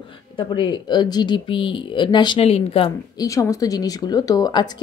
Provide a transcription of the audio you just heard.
তারপরে GDP, national income, এই সমস্ত জিনিসগুলো। তো আজকে।